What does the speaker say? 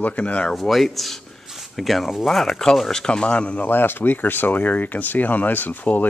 Looking at our whites, again, a lot of colors come on in the last week or so here. You can see how nice and full they